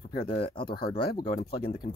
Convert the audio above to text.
Prepare the other hard drive. We'll go ahead and plug in the